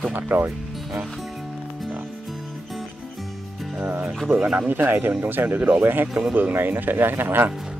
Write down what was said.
Thu hoạch rồi. Cái vườn ẩm như thế này thì mình cũng xem được cái độ pH trong cái vườn này nó sẽ ra thế nào ha.